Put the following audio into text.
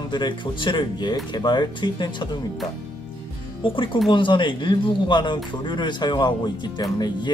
들의 교체를 위해 개발 투입된 차종입니다. 호쿠리쿠 본선의 일부 구간은 교류를 사용하고 있기 때문에 이에